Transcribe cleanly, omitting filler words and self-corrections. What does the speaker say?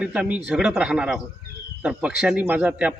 मी झगडत राहणार आहोत. तर पक्षांनी माझा त्या.